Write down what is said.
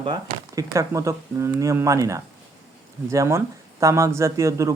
বা ঠিকঠাক মতো নিয়ম মানি না। যেমন তামাক জাতীয়।